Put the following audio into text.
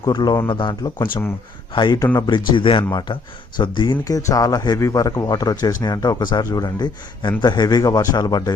ఊరులో ఉన్న దాంట్లో కొంచెం హైట్ ఉన్న బ్రిడ్జ్ ఇదే అనమాట. సో దీనికే చాలా హెవీ వరకు వాటర్ వచ్చేసినాయి అంటే ఒకసారి చూడండి ఎంత హెవీగా వర్షాలు పడ్డాయి.